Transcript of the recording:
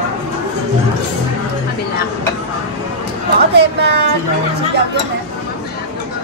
Bị lạc. Bỏ thêm xì dầu vô nè.